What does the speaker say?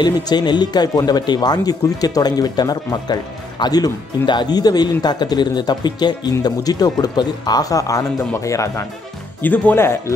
எலுமிச்சை, நெல்லிக்காய் போன்றவற்றை வாங்கி குவிக்க தொடங்கிவிட்டனர் மக்கள். அதிலும் இந்த அதீத வெயிலின் தாக்கத்திலிருந்து தப்பிக்க இந்த மொஜிட்டோ கொடுப்பது ஆகா ஆனந்தம் வகையறாதான். இதுபோல.